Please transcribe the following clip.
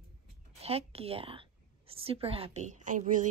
Heck yeah. Super happy. I really